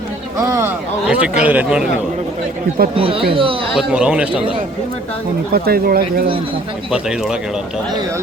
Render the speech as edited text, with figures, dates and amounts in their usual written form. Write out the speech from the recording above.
ಎಷ್ಟು ಕೇಳಿದ್ರಿ ಯಜಮಾನ್ರಿ ನೀವು? 23 ಕೇಳಿ. 23. ಅವನು ಎಷ್ಟಂದ? ಅವ್ನು 25 ಒಳಗೆ ಹೇಳುವಂತ. 25 ಒಳಗೆ ಹೇಳೋ ಅಂತ.